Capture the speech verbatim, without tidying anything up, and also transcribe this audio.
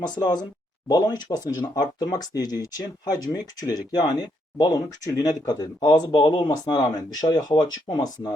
Lazım. Balon iç basıncını arttırmak isteyeceği için hacmi küçülecek. Yani balonun küçüldüğüne dikkat edin. Ağzı bağlı olmasına rağmen dışarıya hava çıkmamasına